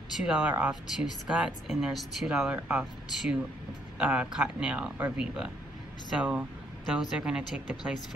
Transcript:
$2 off 2 Scott's, and there's $2 off 2 Cottonelle or Viva. So those are going to take the place for